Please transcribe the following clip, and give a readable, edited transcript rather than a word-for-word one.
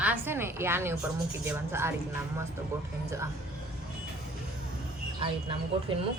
આ છે ને એ આની ઉપર મૂકી દેવાનું છે. આ રીતના મસ્ત ગોઠવીને, જો આ રીતના આમ ગોઠવીને મૂકી.